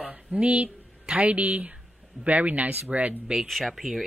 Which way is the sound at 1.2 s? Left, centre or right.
Right.